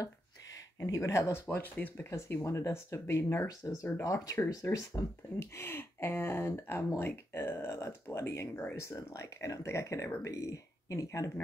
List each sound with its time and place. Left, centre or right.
0.7 s speech: left
1.5 s speech: left
2.0 s speech: left
3.4 s speech: left
5.6 s speech: left